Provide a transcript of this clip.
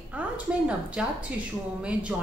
आज मैं नवजात शिशुओं में।